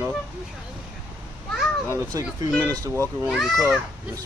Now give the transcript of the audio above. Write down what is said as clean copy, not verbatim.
It only take a few minutes to walk around your car.